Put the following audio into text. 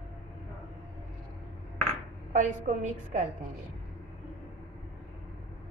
और इसको मिक्स कर देंगे।